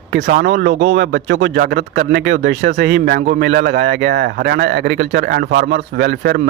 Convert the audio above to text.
किसानों, लोगों व बच्चों को जागृत करने के उद्देश्य से ही मैंगो मेला लगाया गया है। Haryana agriculture and farmers welfare.